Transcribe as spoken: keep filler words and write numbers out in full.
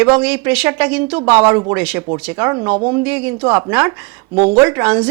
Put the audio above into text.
এবং এই প্রেশারটা কিন্তু বাবার উপর এসে পড়ছে, কারণ নবম দিয়ে কিন্তু আপনার মঙ্গল ট্রানজিট।